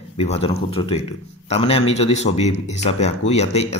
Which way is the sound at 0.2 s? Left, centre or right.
Centre.